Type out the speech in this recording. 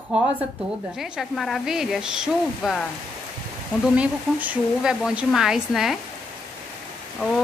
Rosa toda. Gente, olha que maravilha. Chuva. Um domingo com chuva é bom demais, né?